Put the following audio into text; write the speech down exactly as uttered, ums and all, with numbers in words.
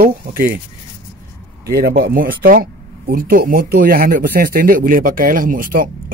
Okey. Okey, nampak mode stock. Untuk motor yang seratus peratus standard boleh pakailah mode stock.